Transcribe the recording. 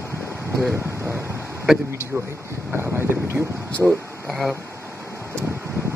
By the video है, by the video. So.